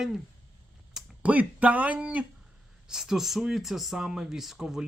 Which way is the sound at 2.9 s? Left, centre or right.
Centre.